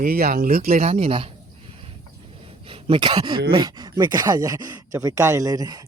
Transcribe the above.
นี่อย่างลึกเลยนะนี่นะ ไม่กล้า ไม่กล้าจะไปใกล้เลยเนี่ย